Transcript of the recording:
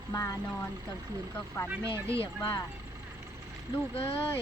มานอนกลางคืนก็ฝันแม่เรียกว่า ลูกเอ้ย